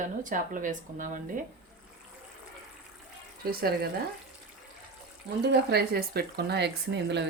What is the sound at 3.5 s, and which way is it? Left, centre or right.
Speech, right.